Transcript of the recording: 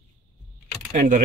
And the